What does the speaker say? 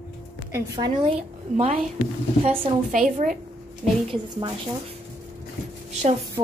And finally, my personal favorite, maybe because it's my shelf, shelf 4.